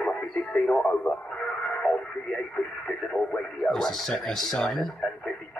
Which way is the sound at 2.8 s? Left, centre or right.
Centre.